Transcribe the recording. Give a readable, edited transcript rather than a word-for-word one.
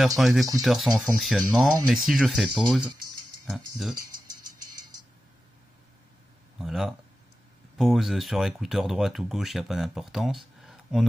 Quand les écouteurs sont en fonctionnement, mais si je fais pause, 1, 2, voilà, pause sur écouteur droite ou gauche, il n'y a pas d'importance. On